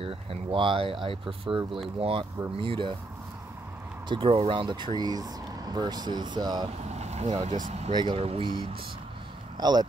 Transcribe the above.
And why I preferably want Bermuda to grow around the trees versus, you know, just regular weeds. I'll let